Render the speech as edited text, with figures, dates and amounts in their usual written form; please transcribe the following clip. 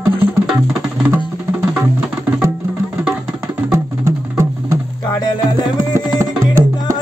கடலளவு கிடைத்தால்.